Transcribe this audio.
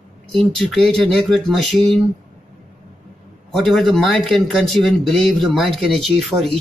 Intricate and accurate machine. Whatever the mind can conceive and believe, the mind can achieve for each.